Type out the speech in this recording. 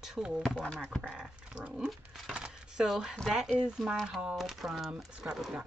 Tool for my craft room. So that is my haul from scrapbook.